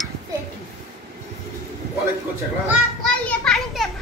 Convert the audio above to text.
কলে কি করছে? কল দিয়ে পানিতে।